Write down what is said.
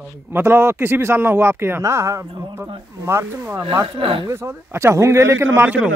मतलब किसी भी साल ना हुआ आपके यहाँ? ना, मार्च में होंगे सौदे। अच्छा होंगे, लेकिन मार्च में।